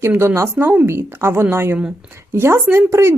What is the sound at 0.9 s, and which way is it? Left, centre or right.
Speech, right.